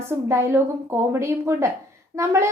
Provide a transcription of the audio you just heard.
ഡയലോഗും കോമഡിയും കൊണ്ട് നമ്മളെ.